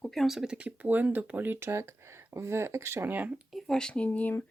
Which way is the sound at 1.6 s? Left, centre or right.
Right.